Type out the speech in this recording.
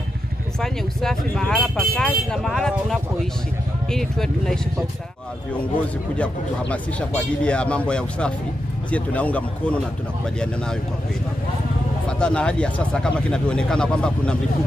Tufanye usafi mahala pa kazi na mahala tunapoishi ili tuwe tunaishi kwa usalama. Viongozi kuja kutuhamasisha kwa ajili ya mambo ya usafi, sisi tunaunga mkono na tunakubaliana nayo kwa kweli. Kufuatana na hali ya sasa kama kinavyoonekana kwamba kuna mlipuko.